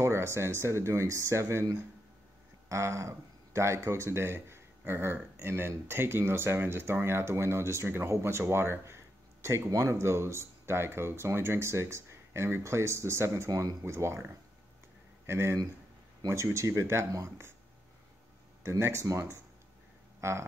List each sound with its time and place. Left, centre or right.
0.0 s speech: right
2.7 s speech: right
13.5 s speech: right
13.8 s speech: right
18.6 s speech: right